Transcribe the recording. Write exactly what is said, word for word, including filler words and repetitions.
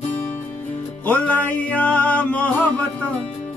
ओ लाइया मोहब्बत।